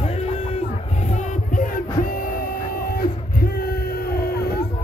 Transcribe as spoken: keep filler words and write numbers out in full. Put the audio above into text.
Is the franchise Chris.